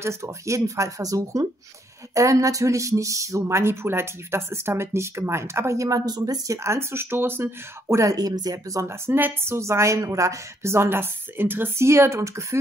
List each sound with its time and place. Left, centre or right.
0.0 s speech: right
8.0 s speech: right
8.8 s speech: right